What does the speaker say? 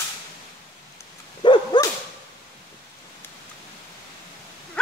(no speech)